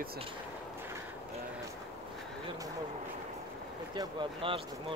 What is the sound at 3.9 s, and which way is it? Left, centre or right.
Speech, centre.